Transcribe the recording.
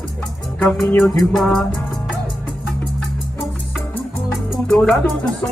Caminho de mar, o corpo dourado do sol.